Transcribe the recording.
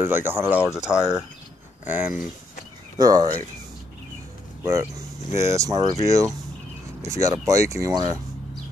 They're like $100 a tire, and they're alright. But yeah, that's my review. If you got a bike and you want to